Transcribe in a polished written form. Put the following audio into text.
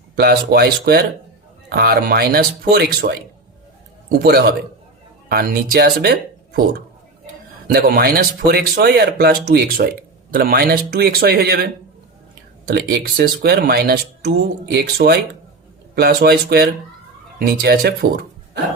Plus Y square আর minus four x Y উপরে হবে আর নিচে আসবে ফোর। দেখো, minus four x Y আর plus two x Y, তাহলে minus two x Y হয়ে যাবে। তাহলে x square minus two x y plus y square, নিচে আছে ফোর।